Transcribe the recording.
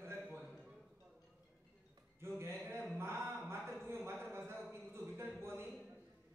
अलग कोनी। जो कहे करे माँ मातृभूमि मातृभाषा को कीं दूजो विकल्प कोनी।